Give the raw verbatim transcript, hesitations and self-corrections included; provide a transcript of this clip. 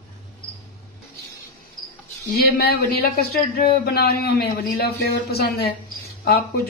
ये मैं vanilla custard बना रही हूँ, हमें वनीला फ्लेवर पसंद है। आपको।